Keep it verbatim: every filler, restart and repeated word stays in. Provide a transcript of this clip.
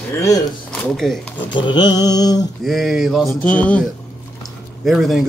There it is. Okay. Da, da, da, da. Yay, lots of chip dip. Everything.